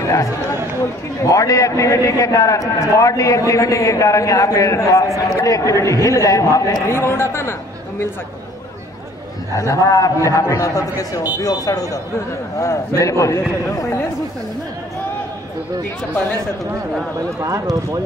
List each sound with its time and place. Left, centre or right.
0.0 s a man's voice: left
6.9 s speech: left
9.6 s a man's voice: left
17.4 s speech: right